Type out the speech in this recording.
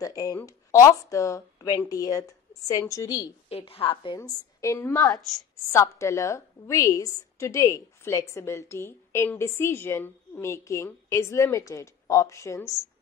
The end of the 20th century. It happens in much subtler ways today. Flexibility in decision making is limited. Options